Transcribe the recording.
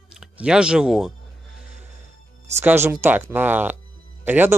Я живу, скажем так, рядом.